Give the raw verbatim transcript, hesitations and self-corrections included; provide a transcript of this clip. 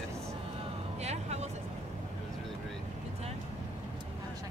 Yeah, how was it? It was really great. Good time?